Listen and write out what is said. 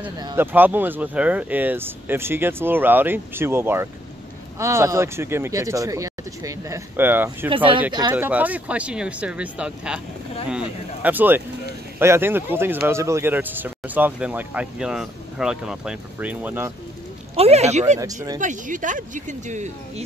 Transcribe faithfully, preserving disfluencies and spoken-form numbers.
The problem is with her is if she gets a little rowdy, she will bark. Oh, So I feel like she'd get me kicked out of you have to tra- class. You have to train them. Yeah, she'd probably get kicked out of class. They'll probably question your service dog tag. Mm, absolutely. Like I think the cool thing is if I was able to get her to service dog, then like I could get on her like on a plane for free and whatnot. have Oh yeah, you can. her right next to me. But you that you can do.